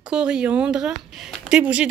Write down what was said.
Coriandre, des bougies.